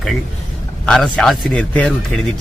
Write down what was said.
அரசு ஆசிரியர் தேர்வுக்கு எழுதிட்டு.